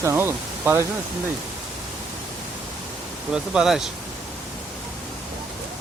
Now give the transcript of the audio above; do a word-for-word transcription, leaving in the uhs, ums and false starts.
Şu an oğlum. Barajın üstündeyiz. Burası baraj.